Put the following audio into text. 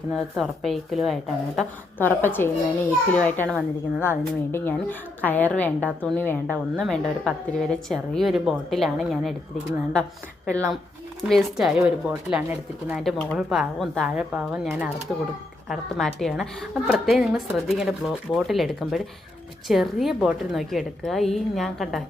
തുറപ്പ ഈക്കിലുമായിട്ടാണ് കേട്ടോ. തുറപ്പ ചെയ്യുന്നതിന് ഈക്കിലുമായിട്ടാണ് വന്നിരിക്കുന്നത്. അതിന് വേണ്ടി ഞാൻ കയർ വേണ്ട, തുണി വേണ്ട, ഒന്നും വേണ്ട, ഒരു 10 രൂപയുടെ ചെറിയൊരു ബോട്ടിലാണ് ഞാൻ എടുത്തിരിക്കുന്നത് കേട്ടോ. വെള്ളം വേസ്റ്റായ ഒരു ബോട്ടിലാണ് എടുത്തിരിക്കുന്നത്. അതിന്റെ മുകൾ ഭാഗവും താഴെ ഭാഗവും ഞാൻ അറുത്ത് മാറ്റുകയാണ്. അപ്പം പ്രത്യേകം നിങ്ങൾ ശ്രദ്ധിക്കേണ്ട, ബോട്ടിലെടുക്കുമ്പോൾ ചെറിയ ബോട്ടിൽ നോക്കി എടുക്കുക. ഈ ഞാൻ കണ്ട.